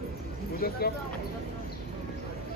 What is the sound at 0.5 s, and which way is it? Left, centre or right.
Vehicle, left.